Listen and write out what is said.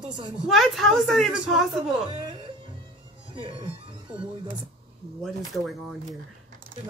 What? How is that even possible? What is going on here?